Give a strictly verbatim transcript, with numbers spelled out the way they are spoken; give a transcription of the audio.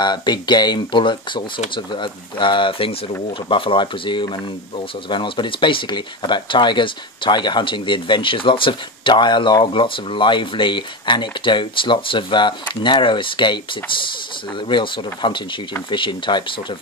Uh, big game, bullocks, all sorts of uh, uh, things that are water buffalo, I presume, and all sorts of animals. But it's basically about tigers, tiger hunting, the adventures, lots of dialogue, lots of lively anecdotes, lots of uh, narrow escapes. It's a real sort of hunting, shooting, fishing type sort of.